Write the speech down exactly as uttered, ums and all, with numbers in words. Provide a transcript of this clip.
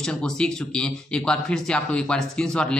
को सीख चुके हैं। एक बार फिर से आप लोग एक बार स्क्रीनशॉट ले।